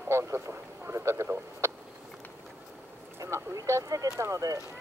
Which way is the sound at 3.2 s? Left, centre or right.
Right.